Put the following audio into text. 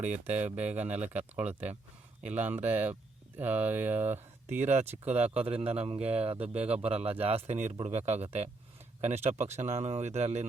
ಹೊಡೆಯುತ್ತೆ, ಬೇಗ ನೆಲಕ್ಕೆ ಹತ್ಕೊಳ್ಳುತ್ತೆ. ಇಲ್ಲಾಂದರೆ ತೀರಾ ಚಿಕ್ಕದು ಹಾಕೋದ್ರಿಂದ ನಮಗೆ ಅದು ಬೇಗ ಬರಲ್ಲ, ಜಾಸ್ತಿ ನೀರು ಬಿಡಬೇಕಾಗುತ್ತೆ. ಕನಿಷ್ಠ ಪಕ್ಷ ನಾನು ಇದರಲ್ಲಿ.